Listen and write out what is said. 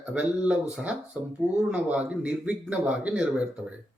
ಅವೆಲ್ಲವೂ ಸಹ ಸಂಪೂರ್ಣವಾಗಿ ನಿರ್ವಿಘ್ನವಾಗಿ ನೆರವೇರ್ತವೆ.